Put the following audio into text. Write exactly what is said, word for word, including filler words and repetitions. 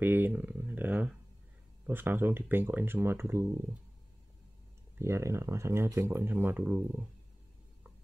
Pin ya. Terus langsung dibengkokin semua dulu biar enak masangnya, bengkokin semua dulu.